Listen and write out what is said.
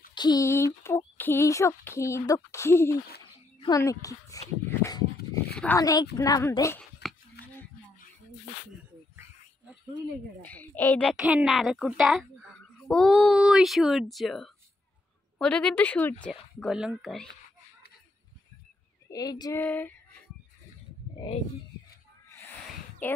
পক্ষী পক্ষী সখী দক্ষী অনেক কিছু, অনেক নাম দেয়। এই দেখেন নারকুটা, ওই সূর্য, ওটা কিন্তু সূর্য গোলঙ্কারী। এই যে এই।